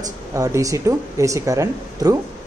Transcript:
DC to AC current through.